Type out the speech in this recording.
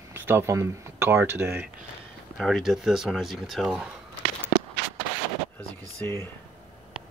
Stuff on the car today. I already did this one, as you can tell. As you can see.